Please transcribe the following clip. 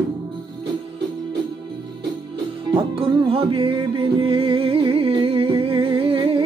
Hakk'ın Habibini.